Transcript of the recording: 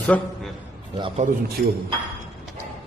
네. 아빠도 좀 찍어보.